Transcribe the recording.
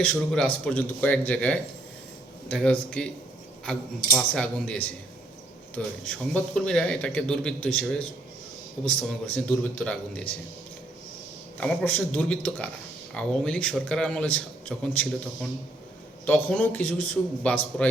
শুরু করে আজ পর্যন্ত কয়েক জায়গায় দেখা যাচ্ছে কি বাসে আগুন দিয়েছে। তো সংবাদকর্মীরা এটাকে দুর্বৃত্ত হিসেবে উপস্থাপন করেছেন, দুর্বৃত্তরা আগুন দিয়েছে। আমার প্রশ্ন, দুর্বৃত্ত কারা? আওয়ামী লীগ সরকারের আমলে যখন ছিল তখনও কিছু কিছু বাস পোড়াই।